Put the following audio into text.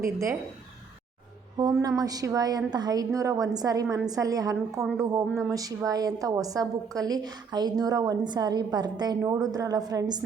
ಓಂ ನಮಃ ಶಿವಾಯ ಅಂತ 501 ಸಾರಿ ಮನಸ್ಸಲ್ಲಿ ಅಂದ್ಕೊಂಡು ಓಂ ನಮಃ ಶಿವಾಯ ಅಂತ ಹೊಸ ಬುಕ್ಕಲ್ಲಿ 501 ಸಾರಿ ಬರೆದೆ. ನೋಡಿದ್ರಲ್ಲ ಫ್ರೆಂಡ್ಸ್.